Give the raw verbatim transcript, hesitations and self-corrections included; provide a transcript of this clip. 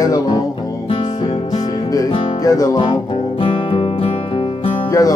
Get along home, Cindy, Cindy, get along home. Get